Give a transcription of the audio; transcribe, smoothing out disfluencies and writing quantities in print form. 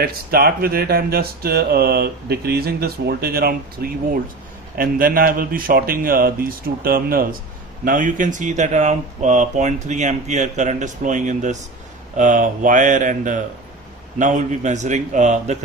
Let's start with it. I'm just decreasing this voltage around 3 volts, and then I will be shorting these two terminals. Now you can see that around 0.3 ampere current is flowing in this wire, and now we'll be measuring the